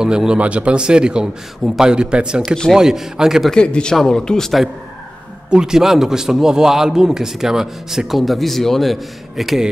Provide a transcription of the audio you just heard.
Un omaggio a Panseri con un paio di pezzi anche tuoi, anche perché, diciamolo, tu stai ultimando questo nuovo album che si chiama Seconda Visione e che